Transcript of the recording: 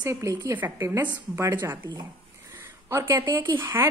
से प्ले की इफेक्टिवनेस बढ़ जाती है। और कहते हैं कि हैड।